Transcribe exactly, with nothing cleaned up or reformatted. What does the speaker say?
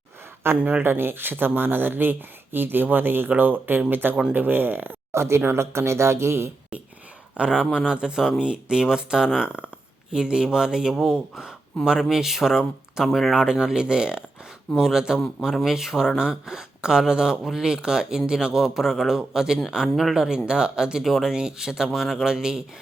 ಹನ್ನೆರಡನೇ ಶತಮಾನದಲ್ಲಿ ಈ ದೇವಾಲಯಗಳು ನಿರ್ಮಿತಗೊಂಡಿವೆ. ಹದಿನಾಲ್ಕನೇದಾಗಿ ರಾಮನಾಥ ಸ್ವಾಮಿ ದೇವಸ್ಥಾನ. ಈ ದೇವಾಲಯವು ಮರಮೇಶ್ವರಂ, ತಮಿಳುನಾಡಿನಲ್ಲಿದೆ. ಮೂಲತಃ ಮರಮೇಶ್ವರನ ಕಾಲದ ಉಲ್ಲೇಖ. ಹಿಂದಿನ ಗೋಪುರಗಳು ಹದಿನ ಹನ್ನೆರಡರಿಂದ ಹದಿನೇಳನೇ ಶತಮಾನಗಳಲ್ಲಿ.